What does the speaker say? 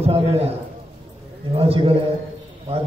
ಶಾಲೆಯ ನಿವಾಸಿಗಳೇ.